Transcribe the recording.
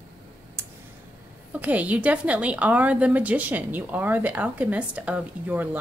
Okay, you definitely are the magician. You are the alchemist of your